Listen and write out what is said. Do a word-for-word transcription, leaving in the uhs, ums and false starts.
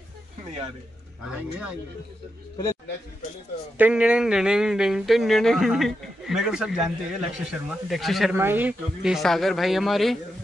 नहीं आ रहे। आएंगे आएंगे। टिंग टिंग टिंग टिंग टिंग टिंग। मेरे को सब जानते हैं लक्ष्य शर्मा। लक्ष्य शर्मा ये ये सागर भाई हमारे।